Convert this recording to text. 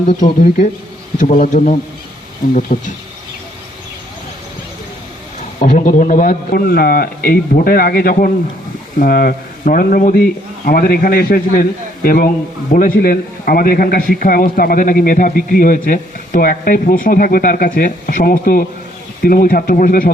চৌধুরীকে কিছু বলার জন্য অনুরোধ করছি। অসংখ্য ধন্যবাদ। এই ভোটের আগে যখন নরেন্দ্র মোদী আমাদের এখানে এসেছিলেন এবং বলেছিলেন আমাদের এখানকার শিক্ষা ব্যবস্থা, আমাদের নাকি মেধা বিক্রি হয়েছে, তো একটাই প্রশ্ন থাকবে তার কাছে, সমস্ত তৃণমূল ছাত্র পরিষদের।